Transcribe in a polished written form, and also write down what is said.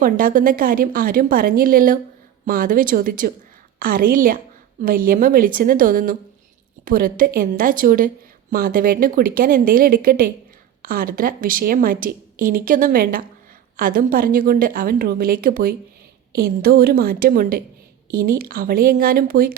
കൊണ്ടാക്കുന്ന കാര്യം ആരും പറഞ്ഞില്ലല്ലോ? മാധവി ചോദിച്ചു. അറിയില്ല, വല്യമ്മ വിളിച്ചെന്ന് തോന്നുന്നു. പുറത്ത് എന്താ ചൂട്? മാധവേട്ടന് കുടിക്കാൻ എന്തേലും എടുക്കട്ടെ? ആർദ്ര വിഷയം മാറ്റി. എനിക്കൊന്നും വേണ്ട. അതും പറഞ്ഞുകൊണ്ട് അവൻ റൂമിലേക്ക് പോയി. എന്തോ ഒരു മാറ്റമുണ്ട്. ഇനി അവളെ എങ്ങാനും പോയി.